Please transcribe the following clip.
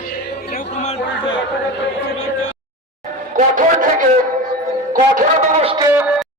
এটাও কুমার পূজা। কঠোর থেকে কঠোরতম স্টেপ।